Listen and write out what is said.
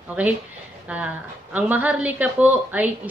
Okay? Ang Maharlika po ay